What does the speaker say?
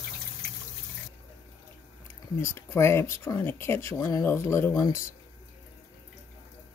Mr. Krabs trying to catch one of those little ones.